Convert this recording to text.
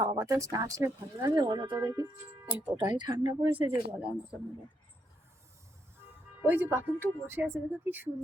হাওয়া বাতাস না আসলে ভালো লাগে বলো তো দেখি? এতটাই ঠান্ডা পড়েছে যে বলার মতো নয়। ওই যে পাখি দুটো বসে আছে, দেখো কি সুন্দর।